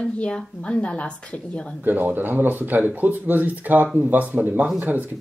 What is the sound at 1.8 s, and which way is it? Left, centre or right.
Speech, right.